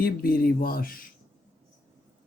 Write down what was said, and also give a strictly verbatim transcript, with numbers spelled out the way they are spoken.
Biri var.